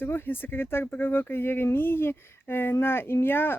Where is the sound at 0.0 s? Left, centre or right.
Left.